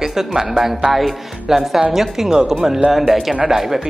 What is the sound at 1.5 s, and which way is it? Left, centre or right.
A woman's voice, centre.